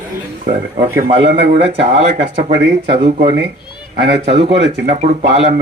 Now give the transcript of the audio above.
సరే, ఓకే. మల్లన్న కూడా చాలా కష్టపడి చదువుకొని, ఆయన చదువుకోలేదు చిన్నప్పుడు, పాలమ్మి.